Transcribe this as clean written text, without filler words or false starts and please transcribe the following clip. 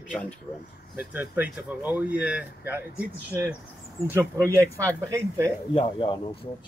We zijn het gewend. Met Peter van Rooij. Ja, dit is hoe zo'n project vaak begint, hè? Ja, nou klopt.